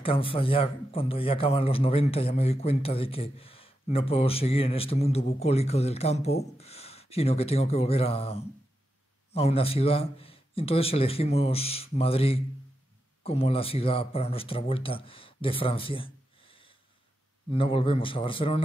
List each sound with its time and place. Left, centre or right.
0.0 s a man's voice: centre